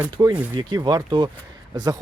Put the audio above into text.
Альткоїнів, в які варто заходити.